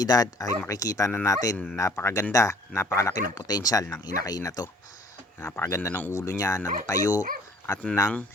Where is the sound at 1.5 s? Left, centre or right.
Centre.